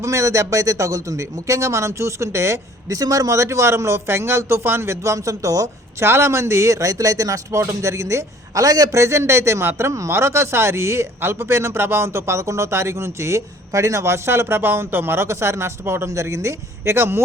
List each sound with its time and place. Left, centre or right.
0.0 s a man's voice: right
2.9 s a man's voice: right
6.0 s speech: right